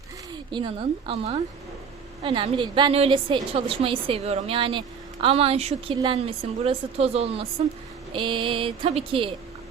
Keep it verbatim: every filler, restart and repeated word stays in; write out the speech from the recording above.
İnanın ama önemli değil. Ben öyle se- çalışmayı seviyorum. Yani aman şu kirlenmesin, burası toz olmasın. Ee, tabii ki.